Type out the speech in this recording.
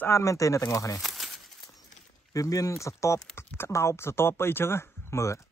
ស្អាតមែនទេអ្នកទាំងអស់គ្នាវាមានស្រទាប់ក្តោបស្រទាប់អីចឹងមើល។